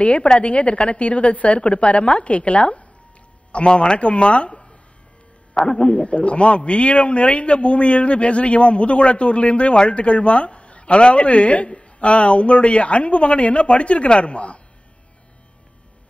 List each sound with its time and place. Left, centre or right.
0.0 s speech: left